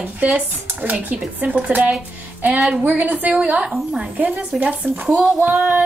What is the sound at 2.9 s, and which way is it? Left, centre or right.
Speech, right.